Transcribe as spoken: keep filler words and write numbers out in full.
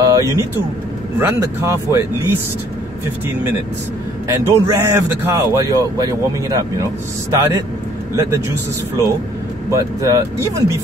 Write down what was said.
Uh, you need to run the car for at least fifteen minutes, and don't rev the car while you're while you're warming it up. You know, start it, let the juices flow. But uh, even before